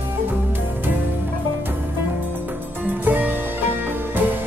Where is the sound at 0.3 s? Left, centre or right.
Right.